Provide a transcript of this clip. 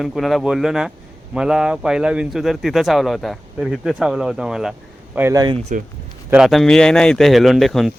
कुणाला बोललो ना, मला पहिला विंचू जर तिथं चावला होता तर इथं चावला होता मला पहिला विंचू. तर आता मी आहे ना इथे हेलोंडे.